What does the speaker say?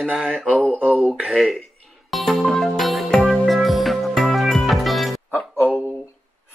NIOOK。Uh-oh.